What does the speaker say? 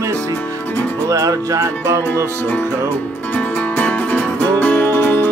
Missy, we pull out a giant bottle of SoCo. Oh.